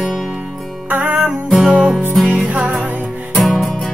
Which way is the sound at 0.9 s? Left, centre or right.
Right.